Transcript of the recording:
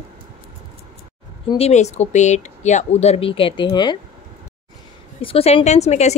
हिंदी में इसको पेट या उदर भी कहते हैं। इसको सेंटेंस में कैसे